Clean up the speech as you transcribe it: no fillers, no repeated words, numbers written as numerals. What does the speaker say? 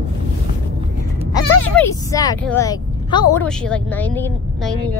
That's actually pretty sad, 'cause like, how old was she? Like 90, 99?